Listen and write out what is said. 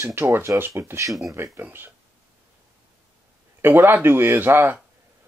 Towards us with the shooting victims. And what I do is I